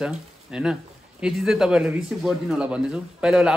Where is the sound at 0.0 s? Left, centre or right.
Centre.